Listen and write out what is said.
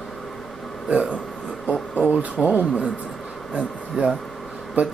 Old home, and yeah. But.